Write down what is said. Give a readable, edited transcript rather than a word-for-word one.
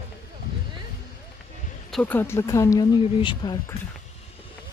Tokatlı Kanyonu yürüyüş parkuru.